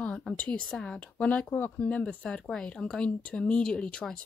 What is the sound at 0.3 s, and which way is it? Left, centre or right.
Speech, centre.